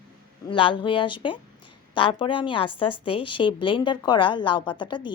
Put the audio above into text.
লাল হয়ে আসবে। তারপরে আমি আস্তে আস্তে সেই ব্লেন্ডার করা লাউ পাতাটা দিয়ে।